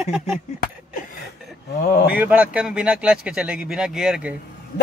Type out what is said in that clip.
भीड़ भड़क्के में बिना क्लच के चलेगी, बिना गियर के।